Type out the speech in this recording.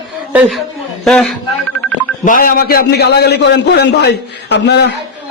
ভাই আমাকে আপনি গালাগালি করেন করেন ভাই, আপনারা।